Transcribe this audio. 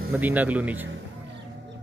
مدینہ کالونی چ۔